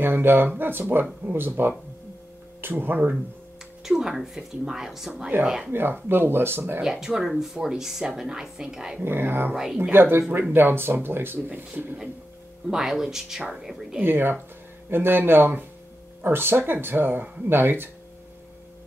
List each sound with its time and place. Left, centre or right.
0.0 s speech: right
3.8 s speech: centre
5.7 s speech: right
6.8 s speech: centre
9.0 s speech: right
12.6 s speech: centre
14.0 s speech: right